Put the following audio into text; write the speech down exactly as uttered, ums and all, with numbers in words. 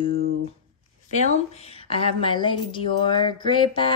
Film. I have my Lady Dior gray bag.